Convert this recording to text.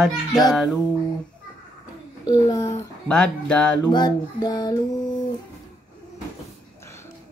Badalu. La. Badalu. Badalu.